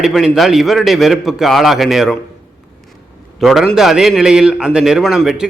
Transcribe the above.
அடிபணிந்தால் இவருடைய வெறுப்புக்கு ஆளாக நேரும். தொடர்ந்து அதே நிலையில் அந்த நிறுவனம் வெற்றி.